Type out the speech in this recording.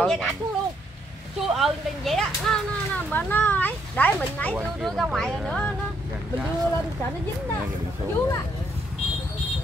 Vậy đạp xuống luôn. Xui vậy đó, nó ấy để mình ấy đưa ra ngoài rồi nữa, nó mình đưa lên sợ nó dính đó, vướng á.